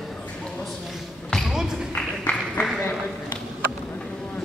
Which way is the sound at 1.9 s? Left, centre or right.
Centre.